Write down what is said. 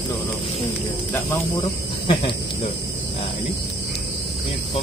Loh, loh. Iya. Tidak mau murah. Loh. Nah, ini.